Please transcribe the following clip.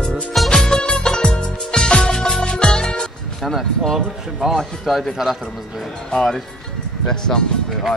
Səməd. Akif dayı dekoratorumuzdur, Arif rəssamımızdır.